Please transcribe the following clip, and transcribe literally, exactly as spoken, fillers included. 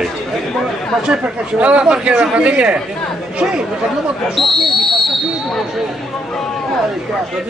Ma c'è perché c'è Allora perché la fatica? Sì, perché una volta su piedi, porta piedi, non so.